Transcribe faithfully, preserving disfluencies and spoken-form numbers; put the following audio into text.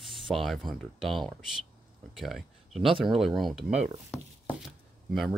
five hundred dollars. Okay, so nothing really wrong with the motor. Memory.